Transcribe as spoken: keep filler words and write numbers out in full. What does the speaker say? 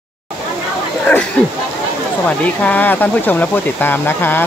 สวัสดีค่ะท่านผู้ชมและผู้ติดตามนะคะ